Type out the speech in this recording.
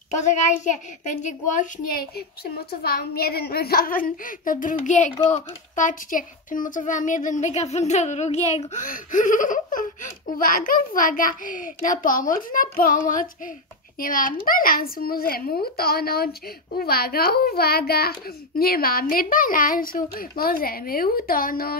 Poczekajcie, będzie głośniej. Przymocowałam jeden megafon do drugiego. Patrzcie, przymocowałam jeden megafon do drugiego. Uwaga, uwaga, na pomoc, na pomoc. Nie mamy balansu, możemy utonąć. Uwaga, uwaga, nie mamy balansu, możemy utonąć.